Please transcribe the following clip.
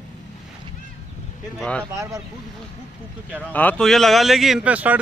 फिर मैं इतना बार बार कूद कूद कूद कूद के कह रहा हूँ। हाँ तो ये लगा लेगी, इन पे स्टार्ट।